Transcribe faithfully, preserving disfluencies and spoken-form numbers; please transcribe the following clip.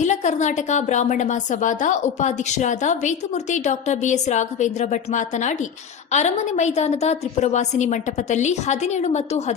ಅಖಿಲ ಕರ್ನಾಟಕ ಬ್ರಾಹ್ಮಣ ಮಹಾಸಭಾದ ಉಪಾಧ್ಯಕ್ಷರಾದ ವೇದಮೂರ್ತಿ ಡಾಕ್ಟರ್ ಬಿಎಸ್ ರಾಘವೇಂದ್ರ ಭಟ್ ಮಾತನಾಡಿ, ಅರಮನೆ ಮೈದಾನದ ತ್ರಿಪುರವಾಸಿನಿ ಮಂಟಪದಲ್ಲಿ ಹದಿನೇಳು ಮತ್ತು.